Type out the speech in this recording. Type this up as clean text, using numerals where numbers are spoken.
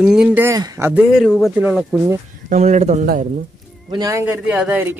കുഞ്ഞിന്റെ അതേ രൂപത്തിലുള്ള കുഞ്ഞ് നമ്മളുടെ അടുത്തുണ്ടായിരുന്നു. അപ്പോൾ ഞാൻ കരുതി അതായിരിക്കും.